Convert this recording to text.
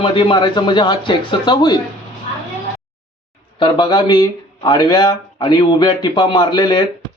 मध्ये मारायचं, म्हणजे हा चेक्सचा होईल. तर बघा, मी आडव्या आणि उभ्या टिपा मारलेल्या आहेत.